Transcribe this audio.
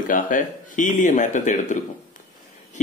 Helium ஆட்டத்தை எடுத்திருக்கோம்.